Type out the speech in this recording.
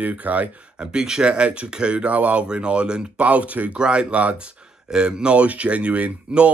UK. And big shout out to Kudo over in Ireland. Both two great lads. Nice, genuine, normal.